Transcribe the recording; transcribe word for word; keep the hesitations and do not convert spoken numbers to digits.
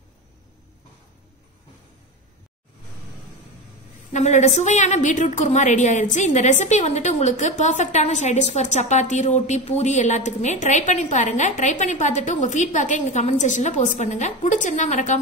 நம்மளோட சுவையான beetroot kurma ready ஆயிருச்சு. இந்த ரெசிபி வந்துட்டு உங்களுக்கு பர்ஃபெக்டான side dish for chapati, roti, puri எல்லாத்துக்குமே ட்ரை பண்ணி பாருங்க. ட்ரை பண்ணி பார்த்துட்டு உங்க ஃபீட்பேக்கை எங்க கமெண்ட் செக்ஷன்ல போஸ்ட் பண்ணுங்க. பிடிச்சிருந்தா மறக்காம.